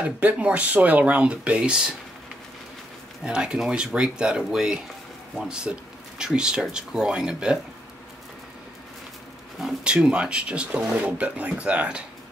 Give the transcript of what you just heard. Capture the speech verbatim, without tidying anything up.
A bit more soil around the base, and I can always rake that away once the tree starts growing a bit. Not too much, just a little bit like that.